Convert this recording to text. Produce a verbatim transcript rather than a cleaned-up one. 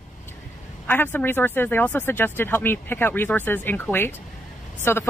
I have some resources. They also suggested help me pick out resources in Kuwait. So the